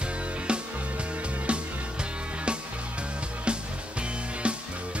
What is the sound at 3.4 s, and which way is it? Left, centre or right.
Music, right.